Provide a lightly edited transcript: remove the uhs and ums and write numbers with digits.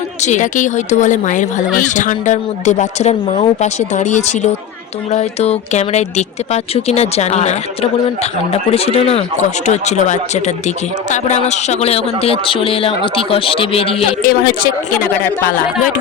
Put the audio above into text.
এটাকেই হয়তো বলে মায়ের ভালোবাসা। এই ঠান্ডার মধ্যে বাচ্চাটার মাও পাশে দাঁড়িয়েছিল। তোমরা হয়তো ক্যামেরায় দেখতে পাচ্ছ কিনা জানি না, এতটা পরিমাণ ঠান্ডা পড়েছিল না, কষ্ট হচ্ছিল বাচ্চাটার দিকে। তারপরে আমরা সকলে ওখান থেকে চলে এলাম অতি কষ্টে বেরিয়ে। এবার হচ্ছে কেনাকাটার পালা। ওয়েট।